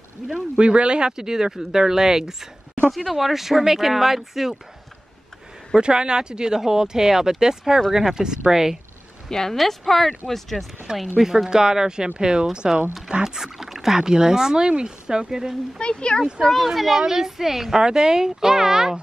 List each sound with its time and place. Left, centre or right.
0.3 s speech: right; by 4.6 s centre
5.8 s speech: right
9.3 s speech: centre
11.1 s speech: centre
15.8 s speech: left
16.7 s speech: centre